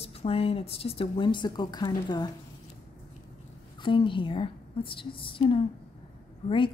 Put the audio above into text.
Plain, it's just a whimsical kind of a thing here. Let's just, you know, break.